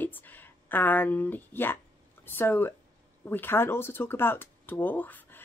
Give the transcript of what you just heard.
And yeah, so we can also talk about Dwarf.